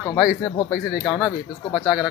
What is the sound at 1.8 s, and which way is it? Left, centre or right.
Speech, centre.